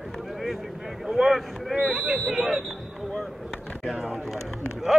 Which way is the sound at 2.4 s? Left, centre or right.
Right.